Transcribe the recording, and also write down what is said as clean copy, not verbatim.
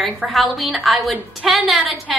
For Halloween, I would 10 out of 10.